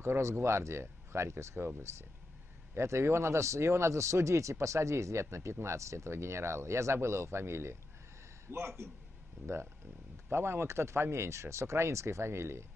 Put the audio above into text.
Росгвардия в Харьковской области. Это его надо судить и посадить лет на 15, этого генерала. Я забыл его фамилию. Лапин. Да. По-моему, кто-то поменьше, с украинской фамилией.